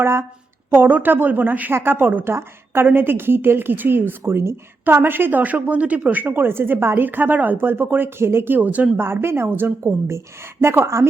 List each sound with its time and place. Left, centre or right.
0.0 s speech: right
0.7 s a woman's voice: right
9.0 s speech: right